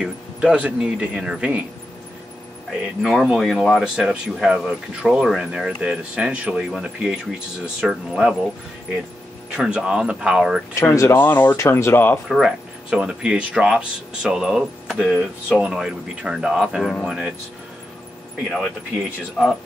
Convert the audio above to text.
Doesn't need to intervene. Normally in a lot of setups you have a controller in there that essentially when the pH reaches a certain level, it turns on the power. Turns it on or turns it off. Correct. So when the pH drops so low, the solenoid would be turned off, and when it's, you know, if the pH is up,